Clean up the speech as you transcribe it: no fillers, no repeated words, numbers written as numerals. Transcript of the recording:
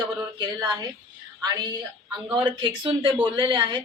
बरोबर केलेला आहे आणि अंगावर खेकसून ते बोललेले आहेत.